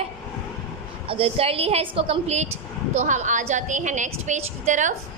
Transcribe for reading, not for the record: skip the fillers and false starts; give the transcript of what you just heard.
अगर कर ली है इसको कंप्लीट तो हम आ जाते हैं नेक्स्ट पेज की तरफ।